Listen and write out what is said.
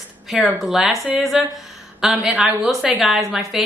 Pair of glasses. And I will say, guys, my